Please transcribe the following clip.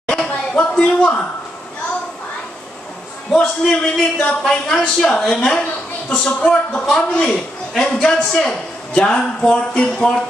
What do you want? Mostly we need the financial, amen? To support the family. And God said, John 14:14.